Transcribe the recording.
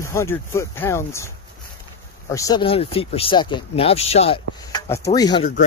100 foot-pounds or 700 feet per second. Now I've shot a 300 grain.